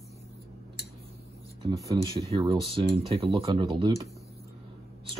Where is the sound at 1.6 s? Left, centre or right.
Centre.